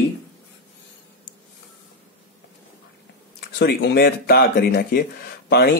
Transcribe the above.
Sorry, ઉમેરતા કરી નાખીએ. પાણી.